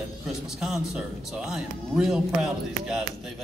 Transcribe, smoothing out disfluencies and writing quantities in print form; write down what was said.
At the Christmas concert. So I am real proud of these guys that they've